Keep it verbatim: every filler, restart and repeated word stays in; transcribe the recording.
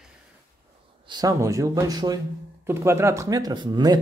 Санузел большой. Тут квадратных метров нет.